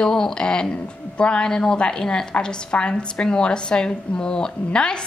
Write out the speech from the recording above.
And brine and all that in it. I just find spring water so more nice.